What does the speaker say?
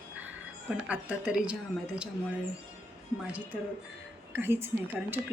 पण आत्ता तरी जाम आहे, त्याच्यामुळे माझी तर काहीच नाही, कारण चकली.